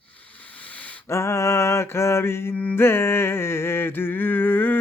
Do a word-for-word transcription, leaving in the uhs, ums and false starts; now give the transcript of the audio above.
Akabinde.